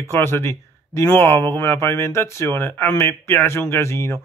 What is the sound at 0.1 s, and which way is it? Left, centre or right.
Speech, left.